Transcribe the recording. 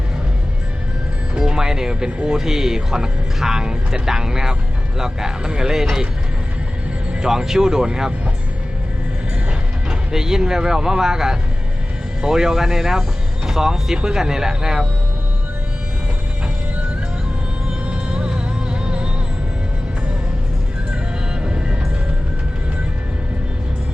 อูไม้เนี่ยเป็นอูที่ค่อนข้างจะดังนะครับแล้วก็มันก็เลยได้ จองคิวโดนครับ ได้ยินแว่วๆมาว่ากับ โตเดียวกันเลยนะครับ20เพื่อกันนี่แหละนะครับ